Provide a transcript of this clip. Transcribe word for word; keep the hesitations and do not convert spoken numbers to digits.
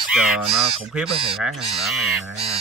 cho nó khủng khiếp thì khác ha. Đó cả nhà.